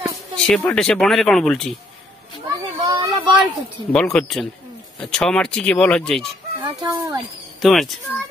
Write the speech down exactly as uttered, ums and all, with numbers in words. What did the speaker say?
ସେପଟେ ସେ ବଣରେ କଣ ବୁଲୁଛି? ବଲ୍ ଖୋଜୁଛନ୍ତି। ଛଅ ମାରିଛି କି ବଲ୍ ହଜି ଯାଇଛି? ତୁ ମାରିଛୁ?